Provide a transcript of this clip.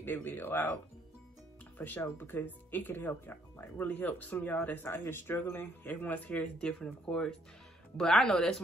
That video out for sure, because it could help y'all, like really help some of y'all that's out here struggling. Everyone's hair is different, of course, but I know that's